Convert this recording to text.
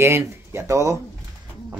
Bien, ya todo.